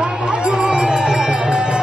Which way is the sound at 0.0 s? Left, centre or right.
Right.